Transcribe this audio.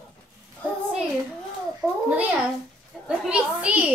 Let's see. Malia, let me see.